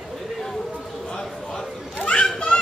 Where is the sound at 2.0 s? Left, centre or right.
Left.